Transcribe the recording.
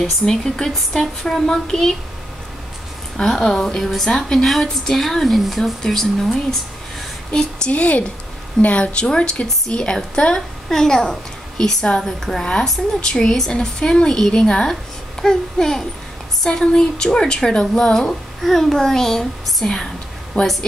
This make a good step for a monkey? Uh-oh, it was up and now it's down, and look, there's a noise. It did. Now George could see out the window. He saw the grass and the trees and a family eating a pumpkin. Suddenly, George heard a low humbling sound. Was